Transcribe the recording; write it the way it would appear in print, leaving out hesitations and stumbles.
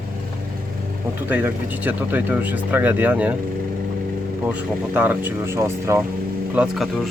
No tutaj, jak widzicie, tutaj to już jest tragedia, nie? Poszło po tarczy już ostro. Klocka tu już.